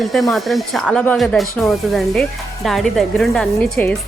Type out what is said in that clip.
వెళ్తే మాత్రం చాలా బాగా దర్శనం అవుతుందండి. డాడీ దగ్గరుండి అన్నీ చేయిస్తారు.